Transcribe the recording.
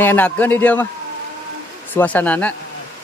Enakeun di dieu mah. Suasanana.